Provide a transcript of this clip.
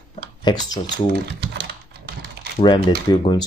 extra tool RAM that we're going to